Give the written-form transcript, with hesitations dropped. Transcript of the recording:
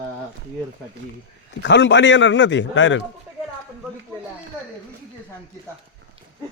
विहीरसाठी. खालून पाणी येणार ना ते डायरेक्ट. ऋषिकेश अंकिता.